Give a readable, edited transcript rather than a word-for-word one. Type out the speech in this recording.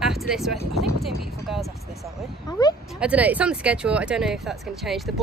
After this, I think we're doing Beautiful Girls after this, aren't we? Are we? I don't know, it's on the schedule. I don't know if that's going to change. The